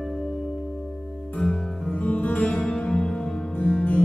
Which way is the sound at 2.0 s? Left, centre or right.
Left.